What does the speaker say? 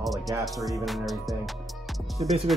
All the gaps are even and everything. So basically